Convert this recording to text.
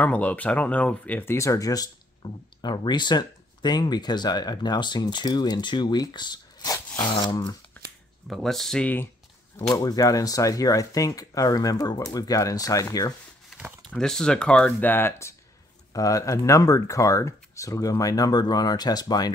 Armalopes. I don't know if these are just a recent thing because I've now seen two in 2 weeks. But let's see what we've got inside here. I think I remember what we've got inside here. This is a card that, a numbered card, so it'll go in my numbered Ron Artest binder.